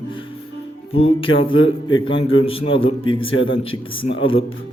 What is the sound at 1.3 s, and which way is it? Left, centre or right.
Music, left.